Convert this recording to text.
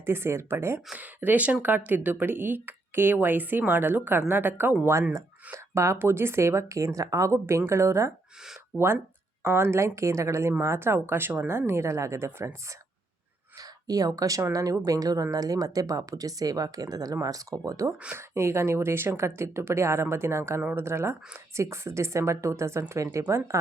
ಸೇರ್ಪಡೆ. Ration card ತಿದ್ದುಪಡಿ, eKYC ಮಾಡಲು ಕರ್ನಾಟಕ ಒನ್ ಬಾಪೂಜಿ ಸೇವಾ ಕೇಂದ್ರ ಹಾಗೂ ಬೆಂಗಳೂರ ಒನ್ ಆನ್ಲೈನ್ ಕೇಂದ್ರಗಳಲ್ಲಿ ಮಾತ್ರ ಅವಕಾಶವನ್ನು ನೀಡಲಾಗಿದೆ ಫ್ರೆಂಡ್ಸ್. ಈ ಅವಕಾಶವನ್ನು ನೀವು ಬೆಂಗಳೂರಿನಲ್ಲಿ ಮತ್ತು ಬಾಪೂಜಿ ಸೇವಾ ಕೇಂದ್ರದಲ್ಲಿ ಮಾಡಿಸ್ಕೋಬೋದು. ಈಗ ನೀವು ರೇಷನ್ ಕಾರ್ಡ್ ತಿದ್ದುಪಡಿ ಆರಂಭ ದಿನಾಂಕ ನೋಡಿದ್ರಲ್ಲ, 6 December 2021.